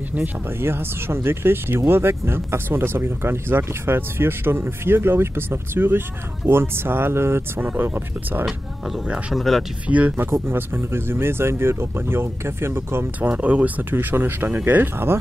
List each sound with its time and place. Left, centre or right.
0.6 s speech: right
7.6 s speech: right
9.3 s speech: centre
9.8 s speech: right
10.5 s speech: right
13.2 s speech: right